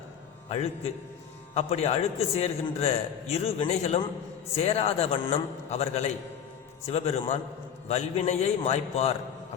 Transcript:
அழுக்கு. அப்படி அழுக்கு சேர்கின்ற இரு வினைகளும் சேராத வண்ணம் அவர்களை சிவபெருமான் வல்வினையை மாய்ப்பார்.